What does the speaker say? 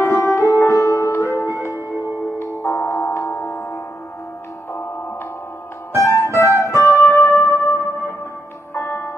(no speech)